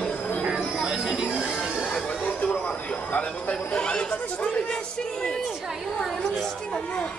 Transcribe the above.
Dale, ponte ahí, ponte ahí.